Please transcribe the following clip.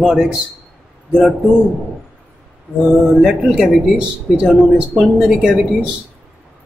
Thorax, there are two lateral cavities which are known as pulmonary cavities.